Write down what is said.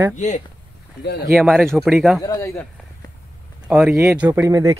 ये हमारे झोपड़ी का, और ये झोपड़ी में देखिए।